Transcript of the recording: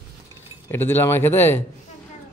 এটা দিলে আমায় খেতে?